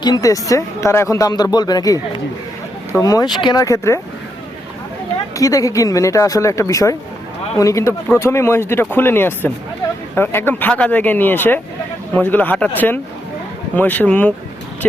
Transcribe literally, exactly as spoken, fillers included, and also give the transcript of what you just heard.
কিনতে এসছে, তারা এখন দাম দর বলবে নাকি? তো মহিষ কেনার ক্ষেত্রে কি দেখে কিনবেন, এটা আসলে একটা বিষয়। উনি কিন্তু প্রথমেই মহিষ দুটো খুলে নিয়ে আসছেন এবং একদম ফাঁকা জায়গায় নিয়ে এসে মহিষগুলো হাঁটাচ্ছেন, মহিষের মুখ।